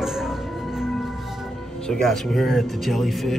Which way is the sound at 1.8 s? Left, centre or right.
Centre.